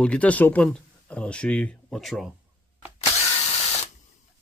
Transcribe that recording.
We'll get this open and I'll show you what's wrong.